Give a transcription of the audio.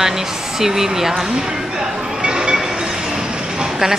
Ini si William. Karena